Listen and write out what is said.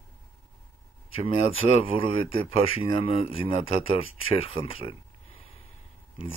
Չմիացավ, որովհետև Փաշինյանը զինադադար չէր խնդրել։